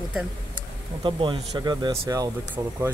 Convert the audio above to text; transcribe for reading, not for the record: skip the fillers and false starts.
Então tá bom, a gente agradece a Alda que falou com a